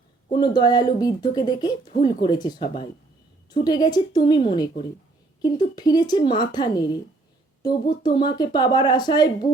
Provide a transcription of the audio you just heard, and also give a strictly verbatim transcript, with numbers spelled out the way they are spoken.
কোনো দয়ালু বৃদ্ধকে দেখে ভুল করেছে সবাই, ছুটে গেছে তুমি মনে করে, কিন্তু ফিরেছে মাথা নেড়ে। তবু তোমাকে পাবার আশায়।